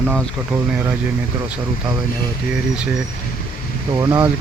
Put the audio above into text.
અનાજ કઠોળની હરાજી મિત્રો શરૂ થવાની હવે તૈયારી છે. તો અનાજ.